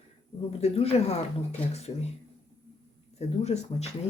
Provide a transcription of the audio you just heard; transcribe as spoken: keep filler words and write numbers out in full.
Воно буде дуже гарно в кексові. Це дуже смачний.